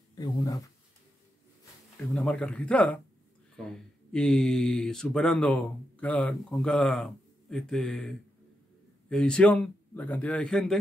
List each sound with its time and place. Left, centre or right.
0.1 s speech: centre
2.1 s speech: centre